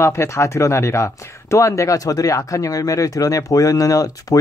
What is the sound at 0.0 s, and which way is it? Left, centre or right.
Speech, left.